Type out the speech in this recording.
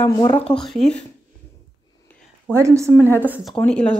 مورق وخفيف. وهذا المسمن هذا صدقوني الا.